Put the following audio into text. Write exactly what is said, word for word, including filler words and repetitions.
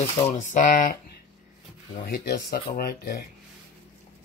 This on the side. We're gonna hit that sucker right there.